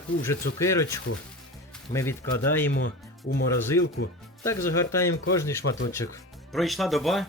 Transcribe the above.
Таку вже цукерочку ми відкладаємо у морозилку, так загортаємо кожний шматочок. Пройшла доба.